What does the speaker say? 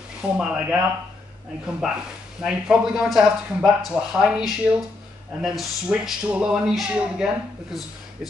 Pull my leg out and come back. Now you're probably going to have to come back to a high knee shield and then switch to a lower knee shield again, because it's